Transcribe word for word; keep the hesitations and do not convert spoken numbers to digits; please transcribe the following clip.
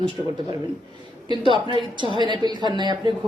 নষ্ট করতে পারবেন। কিন্তু আপনার ইচ্ছা হয় না, পিল খান নাই, আপনি।